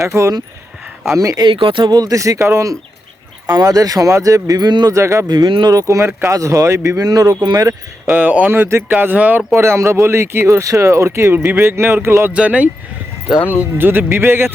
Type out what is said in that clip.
এখন আমি এই কথা বলতেছি কারণ আমাদের সমাজে বিভিন্ন জায়গা বিভিন্ন রকমের কাজ হয়, বিভিন্ন রকমের অনৈতিক কাজ হওয়ার পরে আমরা বলি কি ওর কি বিবেক নেই, ওর কি লজ্জা নেই? কারণ যদি বিবেকে।